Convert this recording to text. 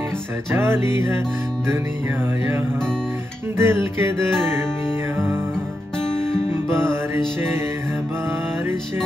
सजा ली है दुनिया यहाँ दिल के दरमियाँ, बारिशें हैं बारिशें।